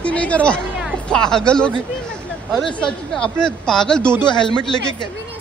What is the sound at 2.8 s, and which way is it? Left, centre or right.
A man's voice, centre.